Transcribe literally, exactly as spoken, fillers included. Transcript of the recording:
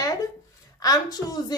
I'm choosing.